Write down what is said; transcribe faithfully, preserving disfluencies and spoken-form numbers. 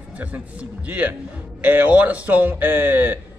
sessenta e cinco dias, é, horas são é,